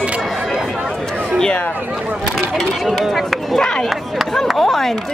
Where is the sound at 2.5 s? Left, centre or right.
Centre.